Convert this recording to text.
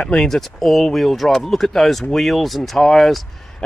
That means it's all-wheel drive. Look at those wheels and tyres.